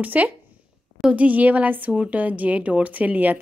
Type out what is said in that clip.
से। तो जी ये वाला सूट जे डॉट से लिया।